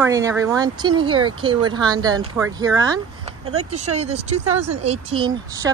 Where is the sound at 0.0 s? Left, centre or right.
Centre.